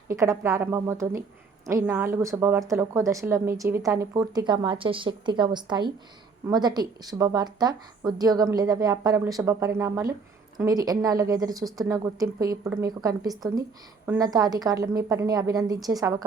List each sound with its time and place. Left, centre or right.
0.1 s a woman's voice: centre